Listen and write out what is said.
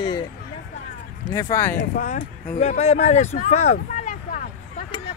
9 a 1. 9 a 1? Wi. Wi, pa male sou Fav.